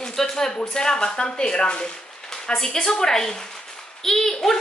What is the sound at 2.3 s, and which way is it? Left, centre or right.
A woman's voice, centre.